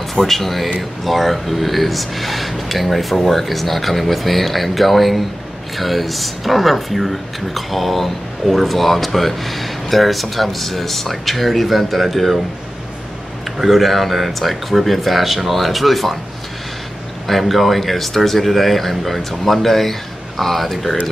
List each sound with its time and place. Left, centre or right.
0.2 s speech: centre
13.6 s speech: centre
17.3 s speech: centre